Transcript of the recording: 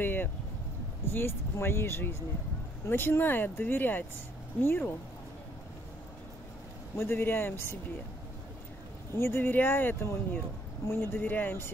Есть в моей жизни. Начиная доверять миру, мы доверяем себе. Не доверяя этому миру, мы не доверяем себе.